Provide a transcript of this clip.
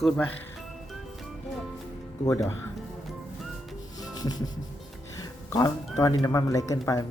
กูดไหม กูดเหรอ ก้อนดินน้ำมันมันเล็กเกินไป